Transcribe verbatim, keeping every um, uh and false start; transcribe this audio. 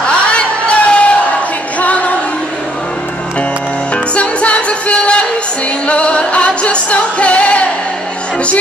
I know I can count on you. Sometimes I feel like saying, Lord, I just don't care. But you